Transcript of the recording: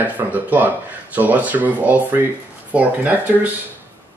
From the plug. So let's remove all four connectors.